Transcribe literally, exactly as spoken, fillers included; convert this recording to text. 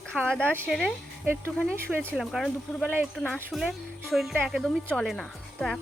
খাওয়া দাওয়া সেরে একটুখানি শুয়েছিলাম, কারণ দুপুরবেলা একটু না শুলে শরীরটা একদমই চলে না। তো।